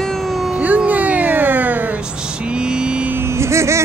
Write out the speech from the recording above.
Junior. Cheese.